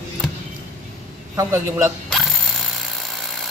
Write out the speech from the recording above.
Không cần dùng lực.